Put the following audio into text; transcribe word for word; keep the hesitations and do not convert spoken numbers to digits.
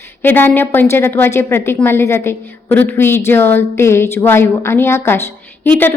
हे धान्य पंचतत्वाचे प्रतीक मानले जाते. पृथ्वी, जल, तेज, वायू आणि आकाश ही तत्वे.